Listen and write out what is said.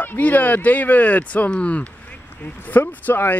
Wieder David zum 5:1.